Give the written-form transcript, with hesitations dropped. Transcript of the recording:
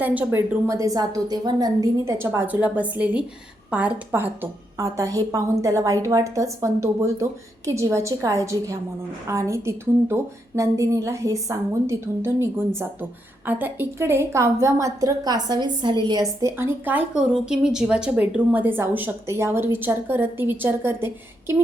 त्यांच्या बेडरूममध्ये जातो तेव्हा नंदिनी त्याच्या बाजूला बसलेली पार्थ पाहतो. आता हे पाहून त्याला वाईट वाटतंच, पण तो बोलतो की जीवाची काळजी घ्या म्हणून, आणि तिथून तो नंदिनीला हे सांगून तिथून तो निघून जातो. आता इकडे काव्या मात्र कासावीस झालेली असते आणि काय करू की मी जीवाच्या बेडरूममध्ये जाऊ शकते यावर विचार करत ती विचार करते की मी.